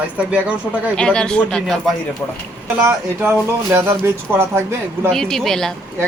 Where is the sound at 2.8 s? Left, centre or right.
Right.